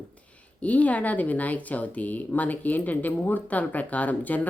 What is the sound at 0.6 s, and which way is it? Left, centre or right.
A woman's voice, left.